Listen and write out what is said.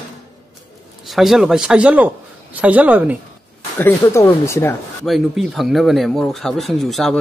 ꯁꯥꯏꯖꯜꯂꯣ ꯚꯥꯏ, ꯁꯥꯏꯖꯜꯂꯣ, ꯁꯥꯏꯖꯜꯂꯣ ꯍꯥꯏꯕꯅꯤ। ꯀꯩꯅꯣ ꯇꯧꯔꯝꯃꯤꯁꯤꯅ ꯚꯥꯏ? ꯅꯨꯄꯤ ꯐꯪꯅꯕꯅꯦ ꯃꯣꯔꯣꯛ ꯁꯥꯕ ꯁꯤꯡꯖꯨ ꯆꯥꯕ।